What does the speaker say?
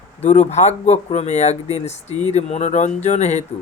দুর্ভাগ্যক্রমে একদিন স্ত্রীর মনোরঞ্জন হেতু।